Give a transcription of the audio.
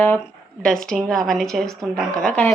Dusting అవన్నీ చేస్తుంటాం కదా, కానీ.